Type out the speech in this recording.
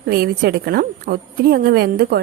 വേവിച്ചെടുക്കണം. ഒത്തിരി അങ്ങ് വെന്ത്